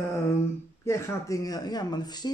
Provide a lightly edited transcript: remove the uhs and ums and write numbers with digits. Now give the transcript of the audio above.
Jij gaat dingen, ja, manifesteren.